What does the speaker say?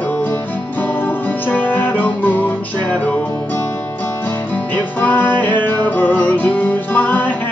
Moon shadow, moon shadow. If I ever lose my